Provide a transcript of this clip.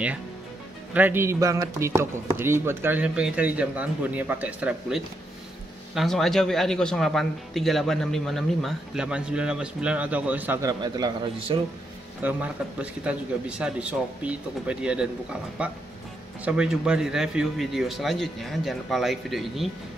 Ya, ready banget di toko. Jadi buat kalian yang pengen cari jam tangan Bonia pakai strap kulit, langsung aja WA di 083865658989 atau ke Instagram @langkarojisolo. Ke marketplace kita juga bisa di Shopee, Tokopedia, dan Bukalapak. Sampai jumpa di review video selanjutnya. Jangan lupa like video ini.